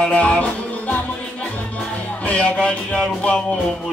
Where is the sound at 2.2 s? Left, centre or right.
Left.